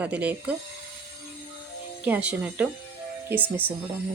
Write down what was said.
അതിലേക്ക് കാഷ്യൂനട്ടും കിസ്മിസും കൂടെ ഒന്ന്.